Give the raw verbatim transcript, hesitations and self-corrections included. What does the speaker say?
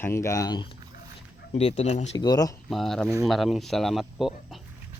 Hanggang dito na lang siguro. Maraming maraming salamat po.